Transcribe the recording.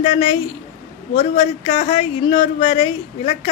சிந்தனை ஒருவருக்காக இன்னொருவரை.